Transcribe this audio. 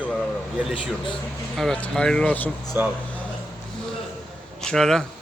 Yerleşiyoruz. Evet, hayırlı olsun. Sağ ol. Şöyle.